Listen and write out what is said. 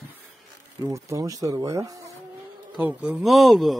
Yumurtlamışlar baya. Tavuklar ne oldu?